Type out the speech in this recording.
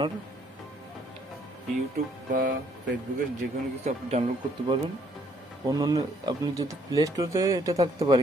YouTube বা ফেসবুকের যে কোনো কিছু আপনি ডাউনলোড করতে পারবেন। অন্য আপনি যদি প্লে স্টোরে এটা থাকতে পারে।